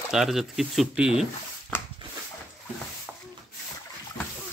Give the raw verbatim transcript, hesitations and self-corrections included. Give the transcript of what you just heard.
ତାର ଯେତିକି ଚୁଟି।